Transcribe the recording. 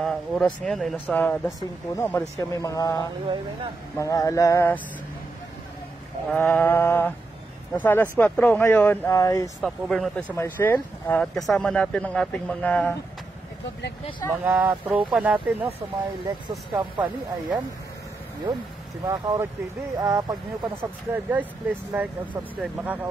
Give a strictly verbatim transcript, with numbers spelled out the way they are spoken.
Ang oras ngayon ay nasa alas singko na. Umalis kami mga mga alas ah nasa alas kwatro ngayon ay stop over muna tayo sa may Shell at kasama natin ang ating mga Nagbablog na siya. Mga tropa natin, no, sa may Lexus Company. Ayan. Yun, si Mga Kaurag T V. Uh, pag niyo pa na-subscribe guys, please like and subscribe. Mga